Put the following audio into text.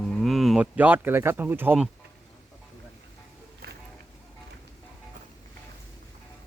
หมดยอดกันเลยครับท่านผู้ชม